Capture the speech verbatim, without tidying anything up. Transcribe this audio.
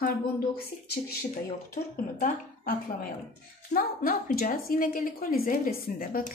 Karbondioksit çıkışı da yoktur. Bunu da atlamayalım. Ne, ne yapacağız? Yine glikoliz evresinde bakın.